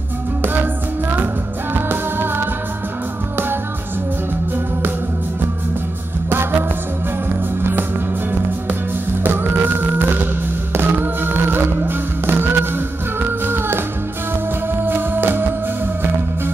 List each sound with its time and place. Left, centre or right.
1.1 s music: right
9.2 s music: right
14.9 s music: right